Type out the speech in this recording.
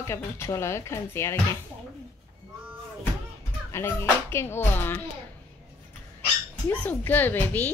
Cái bộ chùa là khăn gì là cái. À là cái kinh ủa. You so good, baby.